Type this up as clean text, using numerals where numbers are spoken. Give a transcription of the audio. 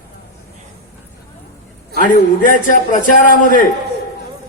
आणि उद्याच्या प्रचारामध्ये.